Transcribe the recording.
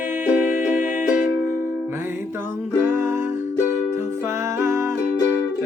ไม่ต้องรักเท่าฟ้า